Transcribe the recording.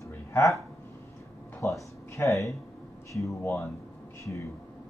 3 hat plus k q1 q.